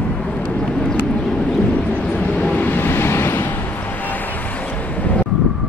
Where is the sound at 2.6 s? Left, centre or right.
Left.